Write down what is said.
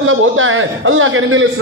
मतलब होता है। अल्लाह के नबी।